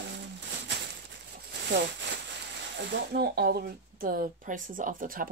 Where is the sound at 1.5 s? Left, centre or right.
Right.